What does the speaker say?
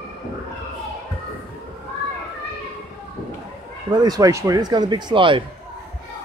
What about this way, Shmuley? Let's go on the big slide.